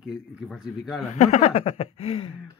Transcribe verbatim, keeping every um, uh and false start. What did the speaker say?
Que, que falsificaba las notas.